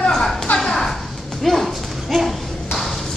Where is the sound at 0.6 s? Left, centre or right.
Centre.